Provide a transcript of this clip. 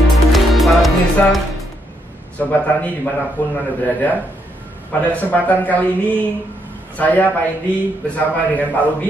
Para pemirsa, Sobat Tani dimanapun Anda berada, pada kesempatan kali ini saya Pak Indi bersama dengan Pak Ruby.